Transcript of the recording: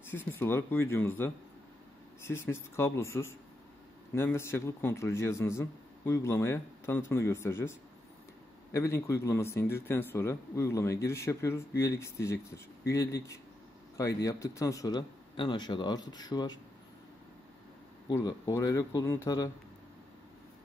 Sismist olarak bu videomuzda Sismist kablosuz nem ve sıcaklık kontrol cihazımızın uygulamaya tanıtımını göstereceğiz. eWeLink uygulamasını indirdikten sonra uygulamaya giriş yapıyoruz. Üyelik isteyecektir. Üyelik kaydı yaptıktan sonra en aşağıda artı tuşu var. Burada ORR kodunu tara.